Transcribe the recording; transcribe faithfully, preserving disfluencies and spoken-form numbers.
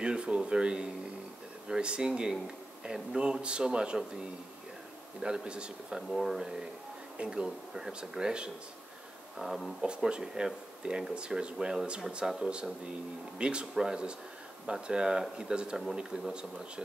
Beautiful, very, very singing, and not so much of the, uh, in other pieces you can find more uh, angled, perhaps aggressions. Um, of course you have the angles here as well, and sforzatos and the big surprises, but uh, he does it harmonically, not so much.